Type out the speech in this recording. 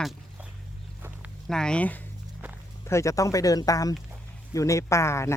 ไหน เธอจะต้องไปเดินตามอยู่ในป่านะ